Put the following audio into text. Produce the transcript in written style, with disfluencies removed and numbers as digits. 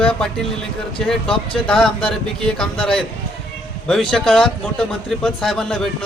पाटील निलंगेकरचे हे टॉपचे 10 आमदारांपैकी एक आमदार आहेत. भविष्यकाळात मोठं मंत्रिपद साहेबांना भेटणं.